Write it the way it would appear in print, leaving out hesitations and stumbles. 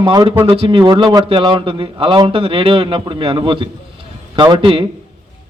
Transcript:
మామిడి పండు వచ్చి మీ ఒడిలో పడితే ఎలా ఉంటుంది, అలా ఉంటుంది రేడియో విన్నప్పుడు మీ అనుభూతి. కాబట్టి.